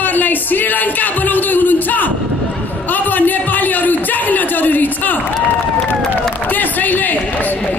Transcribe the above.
श्रीलङ्का बनाउँदै हुनुहुन्छ। अब नेपालीहरू जाग्न जरुरी छ। त्यसैले।